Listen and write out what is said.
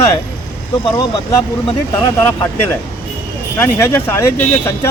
आहे तो परवा बदलापूरमध्ये टराटरा फाटलेला आहे, कारण ह्या ज्या शाळेचे जे संचालक.